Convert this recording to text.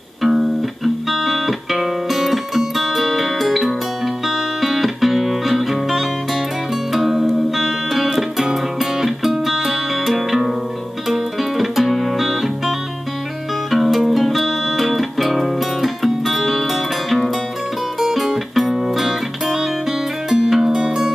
(no speech)